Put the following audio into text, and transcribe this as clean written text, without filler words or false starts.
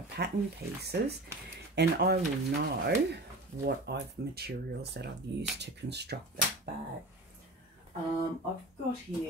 Pattern pieces, and I will know what materials that I've used to construct that bag. I've got here.